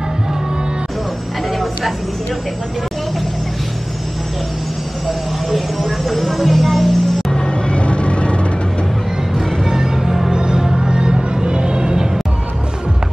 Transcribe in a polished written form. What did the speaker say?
Ada demonstrasi di sini.